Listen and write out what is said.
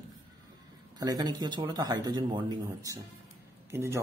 তাহলে এখানে কি হচ্ছে বলতো? হাইড্রোজেন বন্ডিং হচ্ছে। কিন্তু।